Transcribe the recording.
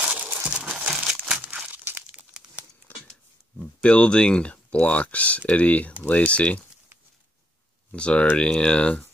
Building Blocks, Eddie Lacy. It's already.